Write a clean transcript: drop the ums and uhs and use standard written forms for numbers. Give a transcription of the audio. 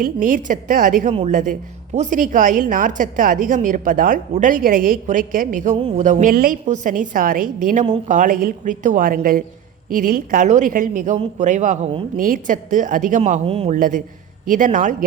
நீர்ச்சத்து அதிகம் உள்ளது. பூசணிக்காயில் நார்ச்சத்து அதிகம் இருப்பதால் உடல் எடையை குறைக்க மிகவும் உதவும். வெள்ளை பூசணி சாறை தினமும் காலையில் குடித்து வாருங்கள். இதில் கலோரிகள் மிகவும் குறைவாகவும் நீர்ச்சத்து அதிகமாகவும் உள்ளது. இதனால்.